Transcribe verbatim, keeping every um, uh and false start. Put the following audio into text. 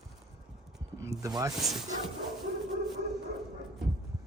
двадцять.